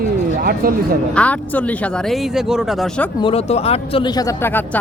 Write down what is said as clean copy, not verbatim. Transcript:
48,000। 48,000। এই যে গরুটা দর্শক, মূলত 48,000 টাকা।